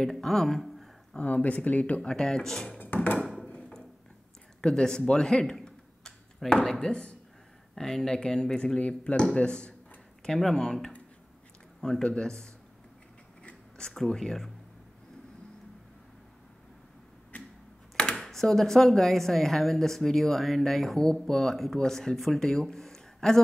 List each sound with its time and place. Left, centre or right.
0.0 s speech: centre
1.1 s speech: left
2.0 s speech: centre
2.8 s a sound: left
4.6 s speech: centre
7.7 s speech: centre
8.7 s speech: left
12.0 s speech: centre
13.4 s scissors: centre
17.3 s arrow: left
18.1 s speech: centre